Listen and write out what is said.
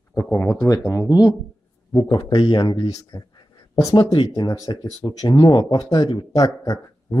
В каком? Вот в этом углу буковка Е английская. Посмотрите на всякий случай. Но, повторю, так как